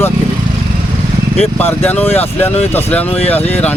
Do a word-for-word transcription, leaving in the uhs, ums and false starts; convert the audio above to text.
सुरवात केली. हे पारद्यानूय, असल्यानूय, तसल्यानूय, हे.